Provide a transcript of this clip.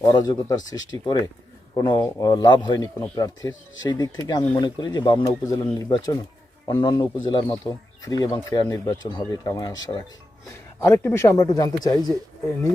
অরাজকতার সৃষ্টি করে কোনো লাভ হয়নি কোনো প্রার্থীর। সেই দিক থেকে আমি মনে করি যে বামনা উপজেলার নির্বাচনও অন্যান্য উপজেলার মতো ফ্রি এবং ফেয়ার নির্বাচন হবে, এটা আমি আশা রাখি। আরেকটি বিষয় আমরা একটু জানতে চাই যে।